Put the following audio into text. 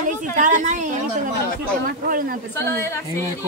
Felicitar a nadie, he visto que felicite más por una persona.